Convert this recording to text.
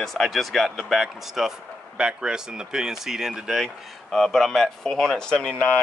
I just got the back and stuff, backrest and the pillion seat in today, but I'm at 479.